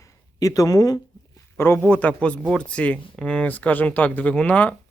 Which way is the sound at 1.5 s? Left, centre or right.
Left.